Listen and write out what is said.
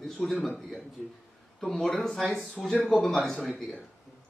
सूजन बनती है। जी। तो मॉडर्न साइंस सूजन को बीमारी समझती है।